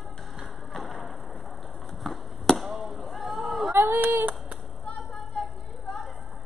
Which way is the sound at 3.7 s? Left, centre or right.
Right.